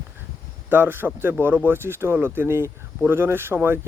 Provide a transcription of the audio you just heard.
তার সবচেয়ে বড় বৈশিষ্ট্য হলো তিনি প্রয়োজনের সময়।